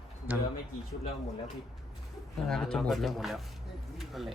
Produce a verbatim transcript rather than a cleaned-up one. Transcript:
เหลือไม่กี่ชุดแล้วหมดแล้วพี่ นั่งร้านก็จะหมดแล้ว หมดแล้วนั่นแหละ